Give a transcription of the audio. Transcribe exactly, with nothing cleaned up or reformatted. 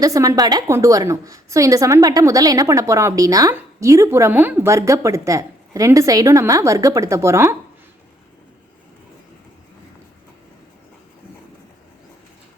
இந்த சமன்பாடை கொண்டு வரணும். ஸோ இந்த சமன்பாட்டை முதல்ல என்ன பண்ண போகிறோம் அப்படின்னா, இருபுறமும் வர்க்கப்படுத்த, ரெண்டு சைடும் நம்ம வர்க்கப்படுத்த போகிறோம்.